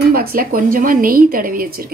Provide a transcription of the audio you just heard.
பாக்ஸில் கொஞ்சமாக நெய் தடவி வச்சுருக்கேன்.